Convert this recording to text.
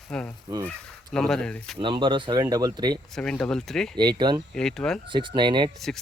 Number ಹೇಳಿ. Number 733 733 81 81 698. 6.